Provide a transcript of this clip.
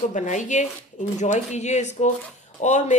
बनाइए, इंजॉय कीजिए इसको। और।